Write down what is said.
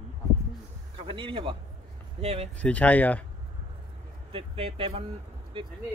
ขับคันนี้ไม่ใช่ป่ะ ไม่ใช่ไหม เสียชัยเหรอ แต่มัน